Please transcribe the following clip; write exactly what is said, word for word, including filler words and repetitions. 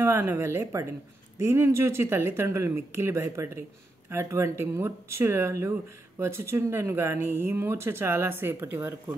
వాన వలె పడెను. దీనిని చూచి తల్లిదండ్రులు మిక్కిలి భయపడిరి. అటువంటి మూర్ఛలు వచ్చుచుండెను గాని ఈ మూర్ఛ చాలాసేపటి వరకు.